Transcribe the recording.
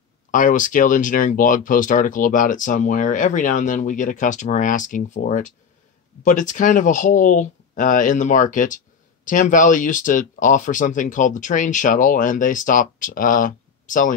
Iowa Scaled Engineering blog post article about it somewhere. Every now and then we get a customer asking for it. But it's kind of a hole in the market. Tam Valley used to offer something called the train shuttle, and they stopped selling.